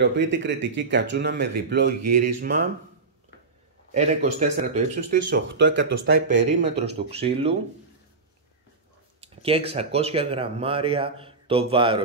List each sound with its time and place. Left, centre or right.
0.0 s speech: right
3.9 s speech: centre
9.2 s speech: centre